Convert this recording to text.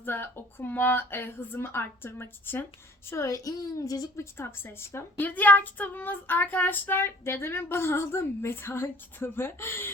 Da okuma hızımı arttırmak için şöyle incecik bir kitap seçtim. Bir diğer kitabımız arkadaşlar, dedemin bana aldığı metal kitabı.